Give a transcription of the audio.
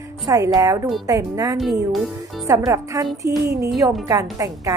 ใส่แล้วดูเต็มหน้านิ้วสำหรับท่านที่นิยมการแต่งกาย